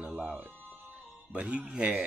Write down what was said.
Allow it. But he had